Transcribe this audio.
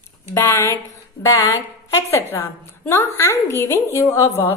Bat, bag, etc. Now I am giving you a work.